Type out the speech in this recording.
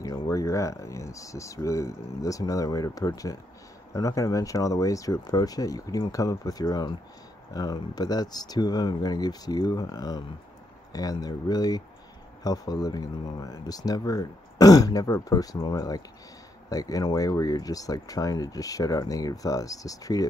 where you're at. It's just really, that's another way to approach it. I'm not going to mention all the ways to approach it. You could even come up with your own. But that's two of them I'm going to give to you. And they're really helpful living in the moment. Just never, never approach the moment like in a way where you're just like trying to just shut out negative thoughts. Just treat it.